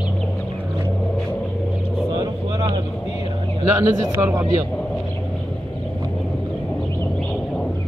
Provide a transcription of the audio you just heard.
الصاروخ وراها بكثير. لا نزل صاروخ أبيض.